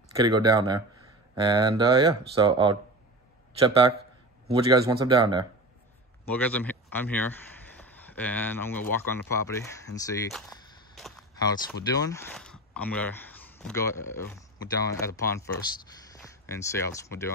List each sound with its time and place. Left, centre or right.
0.1 s speech: centre
6.3 s speech: centre
11.0 s a sound: centre
11.9 s speech: centre